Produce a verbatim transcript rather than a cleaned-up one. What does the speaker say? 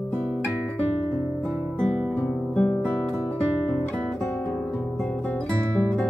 (no speech)